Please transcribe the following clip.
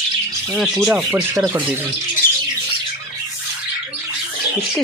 ପୁରା ଅପରିଷ୍କାର କରିଦେଇଛନ୍ତି। କେତେ।